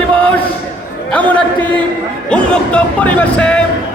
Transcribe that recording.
দিবস এমন একটি উন্মুক্ত পরিবেশে।